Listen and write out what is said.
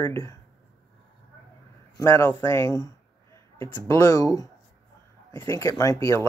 Metal thing. It's blue. I think it might be a